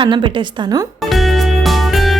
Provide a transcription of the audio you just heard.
అన్నం పెట్టేస్తాను.